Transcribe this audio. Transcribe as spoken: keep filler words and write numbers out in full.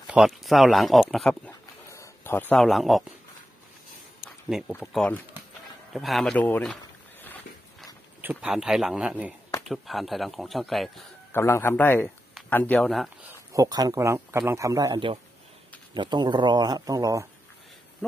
ถอดเส้าหลังออกนะครับ ถอดเส้าหลังออก นี่อุปกรณ์ จะพามาดูนี่ ชุดผานไถหลังนะนี่ชุดผานไถหลังของช่างไก่กำลังทำได้อันเดียวนะฮะหกคันกำลังกำลังทำได้อันเดียว เดี๋ยวต้องรอฮะต้องรอ